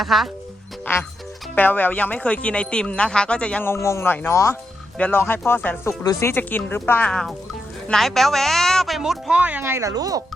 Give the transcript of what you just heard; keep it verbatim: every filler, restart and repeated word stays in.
นะคะ อ่ะแปลวแหววยังไม่เคยกินไอติมนะคะ ก็จะยังงงๆหน่อยเนาะเดี๋ยวลองให้พ่อแสนสุขดูซิจะกินหรือเปล่า ไหนแปลวแหววไปมุดพ่อยังไงล่ะลูก